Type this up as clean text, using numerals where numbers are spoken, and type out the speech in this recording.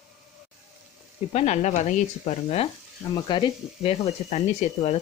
இப்போ நல்லா வதங்கிடுச்சு பாருங்கள். நம்ம கறி வேக வச்ச தண்ணி சேர்த்து.